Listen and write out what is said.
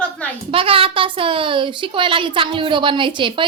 नाही. बघा, आता असं शिकवायला लागली चांगले व्हिडिओ बनवायचे.